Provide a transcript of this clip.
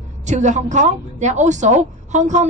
To the Hong Kong. Then also Hong Kong.